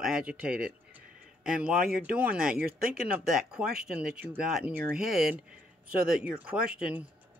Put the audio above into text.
Agitate it. And while you're doing that, you're thinking of that question that you got in your head so that your question